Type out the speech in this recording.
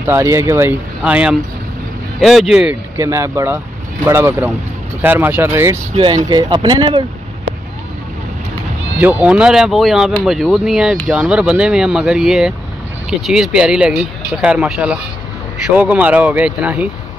बता रही है कि भाई I am aged, कि मैं बड़ा बड़ा बकरा हूँ। तो खैर माशाअल्लाह रेट्स जो है इनके अपने ने, जो ओनर हैं वो यहाँ पे मौजूद नहीं है, जानवर बंधे हुए हैं, मगर ये है कि चीज़ प्यारी लगी। तो खैर माशाअल्लाह शौक़ हमारा हो गया इतना ही।